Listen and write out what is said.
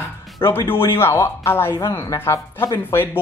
เราไปดูดีกว่าว่าอะไรบ้างนะครับ ถ้าเป็น Facebook